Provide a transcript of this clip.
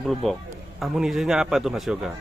Box. Amunisinya apa itu Mas Yoga?